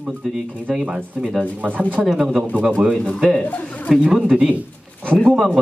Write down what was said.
분들이 굉장히 많습니다. 지금 한 3천여 명 정도가 모여 있는데 이분들이 궁금한